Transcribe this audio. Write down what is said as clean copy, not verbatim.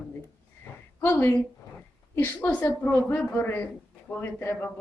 Коли йшлося про вибори, коли треба було.